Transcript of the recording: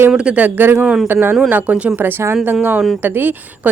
దేవుడికి దగ్గరగా ఉంటున్నాను, నాకు కొంచెం ప్రశాంతంగా ఉంటుంది.